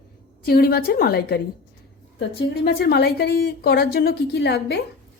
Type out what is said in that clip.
চিংড়ি মাছের মালাইকারি। তো চিংড়ি মাছের মালাইকারি করার জন্য কি কি লাগবে?